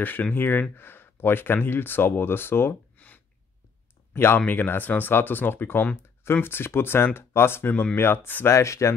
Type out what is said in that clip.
Schön healen. Brauche ich keinen Heal-Zauber oder so. Ja, mega nice. Wir haben das Rathaus noch bekommen. 50%. Was will man mehr? 2 Sterne.